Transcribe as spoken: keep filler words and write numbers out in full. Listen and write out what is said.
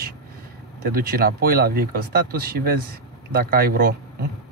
Te duci înapoi la Vehicle Status și vezi dacă ai vreo.